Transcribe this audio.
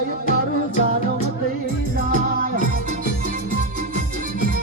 તારું જાનવ થઈ જાય.